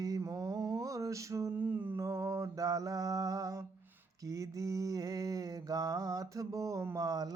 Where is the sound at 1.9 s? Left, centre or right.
Right.